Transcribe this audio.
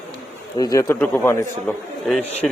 এই যে এতটুকু পানি ছিল এই।